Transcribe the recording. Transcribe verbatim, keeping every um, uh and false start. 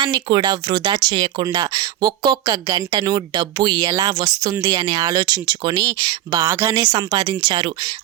కూడా వృధా చేయకుండా ఒక్కొక్క గంటను డబ్బు ఎలా వస్తుంది అని ఆలోచించుకొని బాగానే సంపాదించారు.